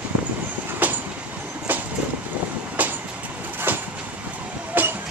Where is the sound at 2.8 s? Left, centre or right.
Right.